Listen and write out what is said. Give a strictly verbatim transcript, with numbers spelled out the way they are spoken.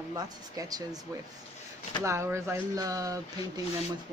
Lots of sketches with flowers. I love painting them with